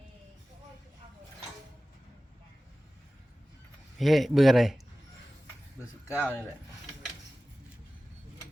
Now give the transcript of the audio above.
เฮ้ย เบอร์อะไร เบอร์ 19 นี่แหละ